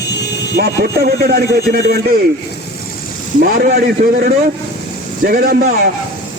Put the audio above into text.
మా పుట్ట కొట్టడానికి వచ్చినటువంటి మార్వాడి సోదరుడు జగదంబ.